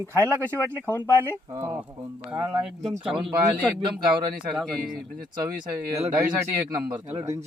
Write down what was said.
खायला कशी वाटली? खाऊन पाहिले? हो, खाऊन पाहिले. खायला एकदम चांगली, खाऊन पाहिले, एकदम गावरानी सारखी, म्हणजे चवी डाळीसाठी एक नंबर. याला.